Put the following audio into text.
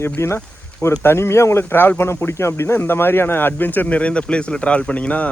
எப்படின்னா ஒரு தனிமையாக உங்களுக்கு ட்ராவல் பண்ண பிடிக்கும் அப்படின்னா இந்த மாதிரியான அட்வென்ச்சர் நிறைந்த பிளேஸில் ட்ராவல் பண்ணிங்கன்னா.